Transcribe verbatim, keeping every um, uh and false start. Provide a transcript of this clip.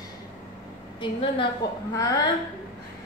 Ingnon nako, ha?